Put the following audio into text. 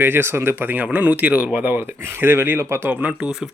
Pages வந்து பார்த்திங்க அப்படின்னா 120 ரூபா தான் வருது. இதே வெளியில் பார்த்தோம் அப்படின்னா 250.